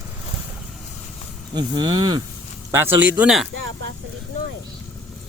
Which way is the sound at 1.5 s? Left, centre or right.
Centre.